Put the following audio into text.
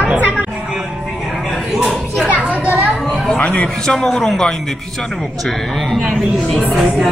아니, 여기 피자 먹으러 온 거 아닌데 피자를 먹지.